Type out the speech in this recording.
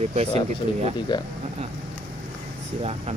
Requestin gitu ya. Tiga. Silahkan.